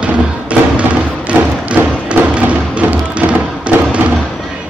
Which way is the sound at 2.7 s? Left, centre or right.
Right.